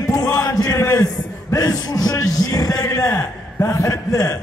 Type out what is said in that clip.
Туган җиребез, без шушы җирдә генә бәхетле.